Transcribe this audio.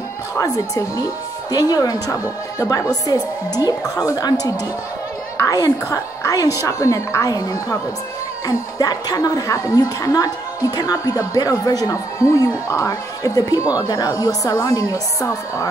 Positively, then you're in trouble. The Bible says, deep calleth unto deep. Iron sharpeneth iron in Proverbs. And that cannot happen. You cannot be the better version of who you are if the people that you're surrounding yourself are.